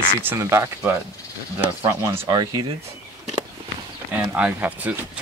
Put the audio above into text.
Seats in the back, but the front ones are heated, and I have to